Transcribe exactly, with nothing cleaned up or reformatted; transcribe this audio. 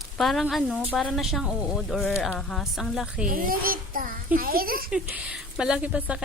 Parang ano, parang na siyang uod or ahas. Ang laki. Malaki pa sa.